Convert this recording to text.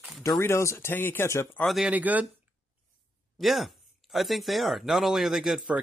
Doritos Tangy Ketchup, are they any good? Yeah, I think they are. Not only are they good for a